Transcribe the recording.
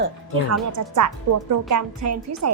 ที่เขาเนี่ยจะจัดตัวโปรแกรม train พิเศษ